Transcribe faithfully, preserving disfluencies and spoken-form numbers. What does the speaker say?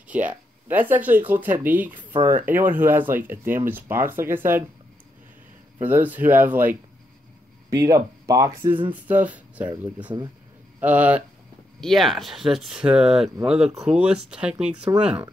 Yeah, that's actually a cool technique for anyone who has like a damaged box, like I said. For those who have like beat up boxes and stuff. Sorry, I was looking at something. Uh, yeah, that's uh, one of the coolest techniques around.